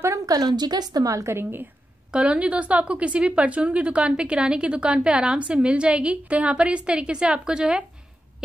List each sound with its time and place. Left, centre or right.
0.3 s a woman's voice: right
1.2 s a woman's voice: right
2.1 s speech: centre